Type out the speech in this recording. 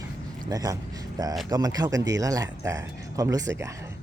นะครับ แต่ก็มันเข้ากันดีแล้วแหละ แต่ความรู้สึกอะ